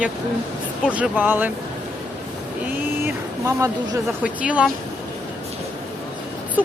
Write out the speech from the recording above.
Яку споживали. І мама дуже захотіла.